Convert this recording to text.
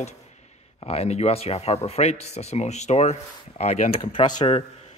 In the US, you have Harbor Freight, it's a similar store. Again, the compressor.